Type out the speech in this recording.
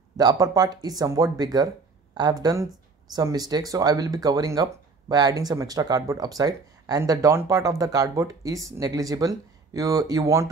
The upper part is somewhat bigger. I have done some mistakes, so I will be covering up by adding some extra cardboard upside, and the down part of the cardboard is negligible. You want